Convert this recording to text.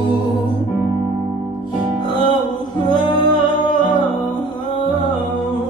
Oh, oh, oh.